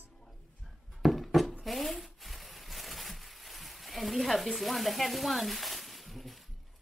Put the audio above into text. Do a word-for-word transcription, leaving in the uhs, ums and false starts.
Okay. And we have this one, the heavy one.